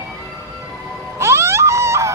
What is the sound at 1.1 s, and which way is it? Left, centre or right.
Music, right.